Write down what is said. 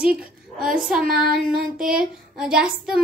समानतेत जास्त.